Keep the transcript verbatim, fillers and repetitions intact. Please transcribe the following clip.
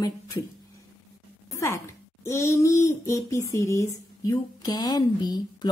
In fact, any A P series you can be